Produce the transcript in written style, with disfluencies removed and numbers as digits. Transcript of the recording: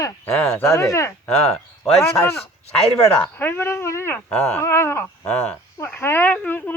হ্যাঁ সাদে, হ্যাঁ, ওই সাইর বেড়া। হ্যাঁ হ্যাঁ। হ্যাঁ।